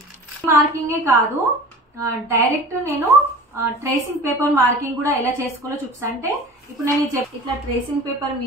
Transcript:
మార్కింగే కాదు, డైరెక్ట్ నేను tracing paper marking కూడా ఎలా చేసుకోవాలో చూపిస్తాను. అంటే ఇప్పుడు నేను ఇట్లా ట్రేసింగ్ పేపర్.